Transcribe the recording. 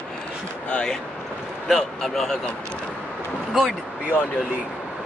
Yeah. No, I'm not her company. Good. Beyond your league.